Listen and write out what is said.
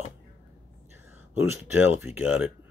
Who's to tell if you got it?